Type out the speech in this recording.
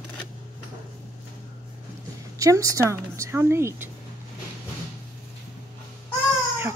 Gemstones, how neat. How